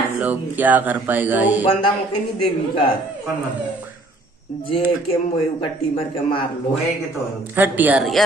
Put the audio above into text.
लोग क्या कर पाएगा ये बंदा मुके नहीं देवी का। कौन बंदा? जे के मोय का टीमर के मार लो। मोए के तो हट यार।